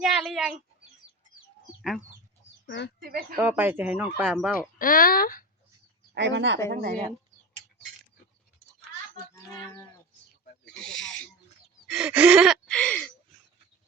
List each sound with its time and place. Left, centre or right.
0.0 s a sound: centre
1.8 s speech: centre
2.6 s speech: left
3.0 s speech: right
3.3 s speech: centre
4.8 s speech: left
6.1 s speech: right
6.7 s speech: right
10.7 s speech: centre
10.9 s a sound: left
11.9 s gasp: centre